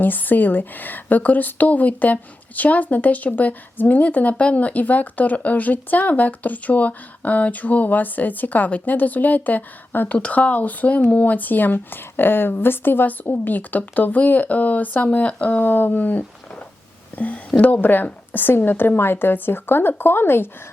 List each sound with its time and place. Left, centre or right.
0.0 s speech: left
10.2 s a woman's voice: left